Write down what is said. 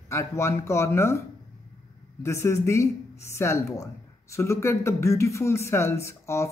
At one corner, this is the cell wall. So look at the beautiful cells of